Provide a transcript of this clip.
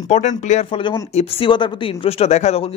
Important player, ফলে যখন FC গোয়ার প্রতি ইন্টারেস্টটা দেখায় তখন।